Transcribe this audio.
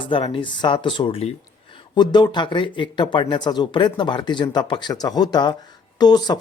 खासदारांनी साथ सोडली. उद्धव ठाकरे एकटं पाडण्याचा जो प्रयत्न भारतीय जनता पक्षाचा होता तो सफल.